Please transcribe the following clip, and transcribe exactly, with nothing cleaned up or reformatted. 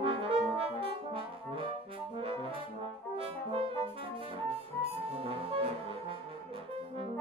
(no speech)